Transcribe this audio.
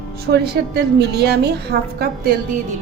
সরিষার তেল মিলিয়ে আমি হাফ কাপ তেল দিয়ে দিলাম।